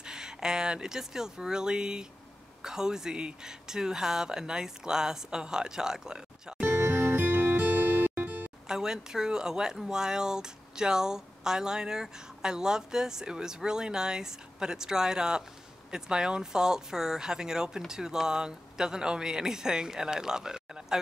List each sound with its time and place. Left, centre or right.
0.0 s speech: centre
6.8 s music: right
8.6 s speech: centre